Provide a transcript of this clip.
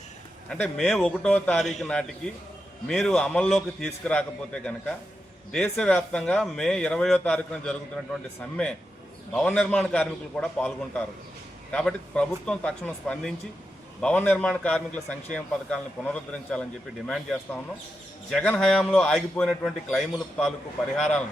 అంటే మే 1వ తారీఖు నాటికి మీరు అమల్లోకి తీసుకురాకపోతే కనుక దేశవ్యాప్తంగా మే 20వ తారీఖున జరుగుతున్నటువంటి సమ్మె భవన నిర్మాణ కార్మికులు కూడా పాల్గొంటారు. కాబట్టి ప్రభుత్వం తక్షణం స్పందించి భవన నిర్మాణ కార్మికుల సంక్షేమ పథకాలను పునరుద్ధరించాలని చెప్పి డిమాండ్ చేస్తా ఉన్నాం. జగన్ హయాంలో ఆగిపోయినటువంటి క్లెయిముల తాలూకు పరిహారాలను.